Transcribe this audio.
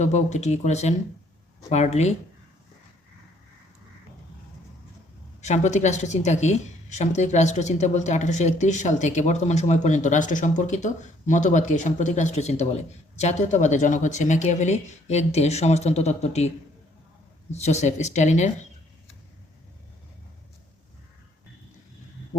উক্তিটি করেছেন বার্ডলি। সাম্প্রতিক রাষ্ট্রচিন্তা কি? সাম্প্রতিক রাষ্ট্রচিন্তা বলতে 1831 সাল থেকে বর্তমান সময় পর্যন্ত রাষ্ট্র সম্পর্কিত মতবাদকে সাম্প্রতিক রাষ্ট্রচিন্তা বলে। জাতীয়তাবাদের জনক হচ্ছে ম্যাকিয়াভেলি। এক দেশ সমাজতন্ত্র তত্ত্বটি জোসেফ স্ট্যালিনের।